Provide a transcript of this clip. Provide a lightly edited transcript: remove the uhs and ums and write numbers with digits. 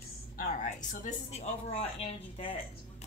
All right, so this is the overall energy that